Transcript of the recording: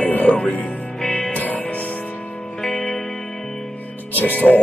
Hurry past. Just all.